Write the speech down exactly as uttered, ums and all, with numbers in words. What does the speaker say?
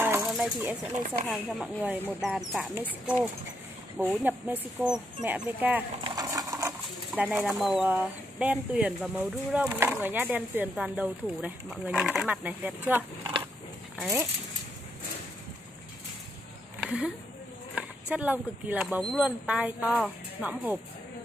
Hôm nay thì em sẽ lên sale hàng cho mọi người một đàn phả Mexico, bố nhập Mexico, mẹ vê ca. Đàn này là màu đen tuyền và màu đu rông nha mọi người nhá, đen tuyền toàn đầu thủ này, mọi người nhìn cái mặt này đẹp chưa? Đấy. Chất lông cực kỳ là bóng luôn, tai to, nõm hộp.